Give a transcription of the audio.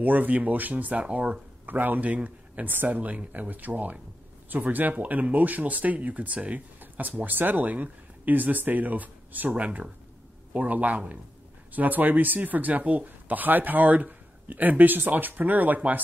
More of the emotions that are grounding and settling and withdrawing. So for example, an emotional state, you could say, that's more settling, is the state of surrender or allowing. So that's why we see, for example, the high-powered, ambitious entrepreneur like